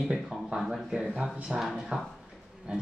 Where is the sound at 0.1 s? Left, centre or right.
Centre.